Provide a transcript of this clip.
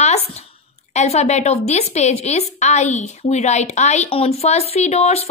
Last alphabet of this page is I. We write I on first three dots.